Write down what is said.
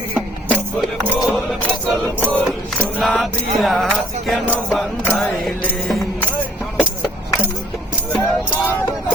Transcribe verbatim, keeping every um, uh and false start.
বকুল ফুল, বকুল ফুল, সোনা দিয়া হাত কেন বান্ধাইলে?